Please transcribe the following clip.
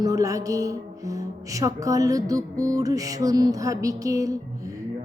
লাগে সকাল দুপুর সন্ধ্যা বিকেল।